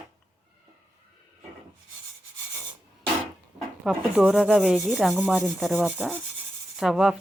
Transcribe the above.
పప్పు దోరగా వేగి రంగు మారిన తర్వాత స్టవ్ ఆఫ్.